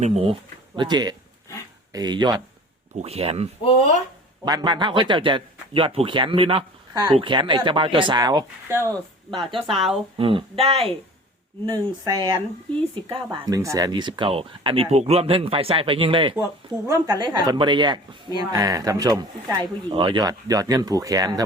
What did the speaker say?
แม่หมูแล้วเจ๊ไอ้ยอดผูกแขน โอ้ บ้านเฮาเขาเจ้าจะยอดผูกแขนมีเนาะ ค่ะ ผูกแขนไอ้เจ้าบ่าวเจ้าสาว เจ้าบ่าวเจ้าสาว อืม ได้129 บาท 129,000อันนี้ผูกร่วมทั้งฝ่ายซ้ายฝ่ายยิ่งเลย ผูกร่วมกันเลยค่ะ คนไม่ได้แยก เมียค่ะ ท่านผู้ชม ผู้ชายผู้หญิง อ๋อยอดเงินผูกแขน